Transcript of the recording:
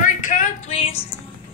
Card, please.